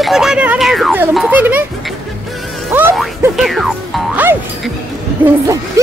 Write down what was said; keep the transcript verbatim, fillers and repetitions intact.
Zıpla gel beraber zıplayalım. Tut elimi. Hop. Ay. Denizde.